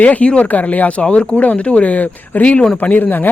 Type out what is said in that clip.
Hero இருக்கார் இல்லையா, so அவர் கூட வந்துட்டு ஒரு ரீல் ஒன்று பண்ணியிருந்தாங்க.